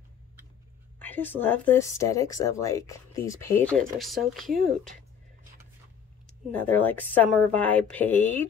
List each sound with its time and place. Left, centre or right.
0.9 s speech: centre
6.2 s speech: centre